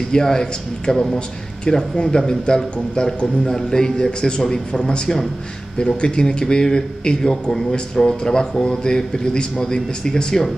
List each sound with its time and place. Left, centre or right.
0.1 s a man's voice: centre